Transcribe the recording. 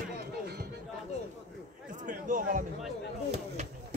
Două valabile.